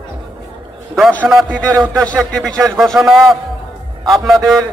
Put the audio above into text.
দর্শনার্থীদের উদ্দেশ্যে একটি বিশেষ ঘোষণা, আপনাদের।